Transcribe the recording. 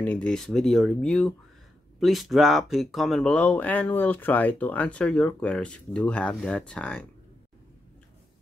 In this video review, please drop a comment below and we'll try to answer your queries if you do have that time.